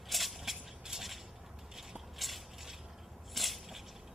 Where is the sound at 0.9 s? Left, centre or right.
Centre.